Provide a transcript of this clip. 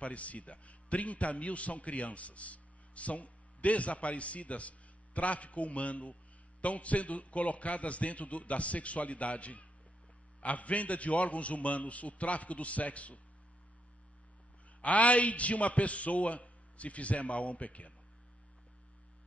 Desaparecida. 30 mil são crianças. São desaparecidas, tráfico humano, estão sendo colocadas dentro da sexualidade, a venda de órgãos humanos, o tráfico do sexo. Ai de uma pessoa se fizer mal a um pequeno.